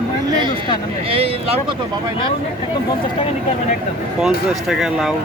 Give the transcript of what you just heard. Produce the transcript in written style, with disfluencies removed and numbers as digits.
এই লাউ কত বাবা? এটা একদম 50 টাকা নিতে পারবেন একদম। 50 টাকা লাউ।